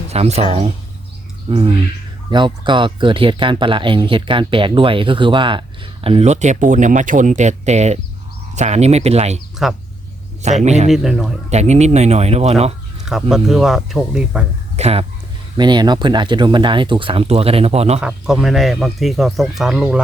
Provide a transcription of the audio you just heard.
32แล้วก็เกิดเหตุการณ์ประหลาดเหตุการณ์แปลกด้วยก็คือว่าอันรถเทปูนเนี่ยมาชนแต่ศาลนี่ไม่เป็นไร ครับ ศาลไม่หัก นิดๆหน่อย แตกนิดๆหน่อยๆนะพ่อเนาะ ๆครับก็ถือว่าโชคดีไป ครับ ไม่แน่เนาะเพื่อนอาจจะโดนบันดาลให้ถูก3ตัวก็ได้นะพ่อเนาะ ครับก็ไม่แน่บางทีก็สงสารลูกหลาน